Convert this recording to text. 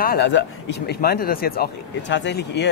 Also ich meinte das jetzt auch tatsächlich eher.